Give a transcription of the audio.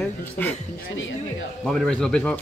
Ready? Okay, go. Want me to raise a little bitch?